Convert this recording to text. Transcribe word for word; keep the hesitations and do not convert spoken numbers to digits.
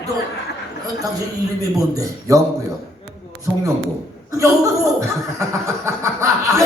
너 어, 당신 이름이 뭔데? 영구요. 송영구. 영구.